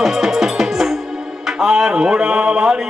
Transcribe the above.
આ રોડા વાળી.